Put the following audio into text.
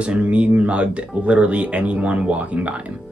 And mean mugged literally anyone walking by him.